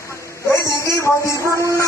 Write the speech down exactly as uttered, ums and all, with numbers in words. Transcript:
ఎదిగి ఒదిగున్న.